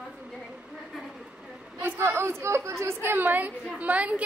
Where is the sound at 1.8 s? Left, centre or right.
Right.